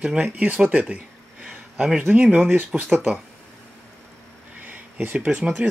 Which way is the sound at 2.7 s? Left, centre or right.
Centre.